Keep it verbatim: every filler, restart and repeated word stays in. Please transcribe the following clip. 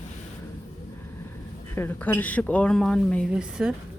Şöyle karışık orman meyvesi.